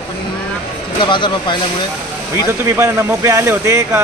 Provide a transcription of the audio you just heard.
पण तिथला बाजारभाव पाहिल्यामुळे. इथं तुम्ही पहिल्यांदा मोकळे आले होते का?